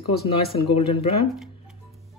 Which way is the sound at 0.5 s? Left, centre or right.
Left.